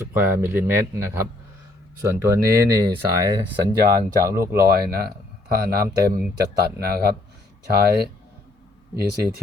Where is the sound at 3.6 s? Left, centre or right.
Centre.